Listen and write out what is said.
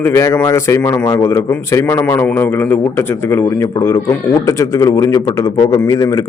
வேகமாக செரிமானமாகுவதற்கும், செரிமானமான உணவுகளிலிருந்து ஊட்டச்சத்துக்கள் உறிஞ்சப்படுவதற்கும், ஊட்டச்சத்துக்கள் உறிஞ்சப்பட்டது போக மீதம் இருக்க.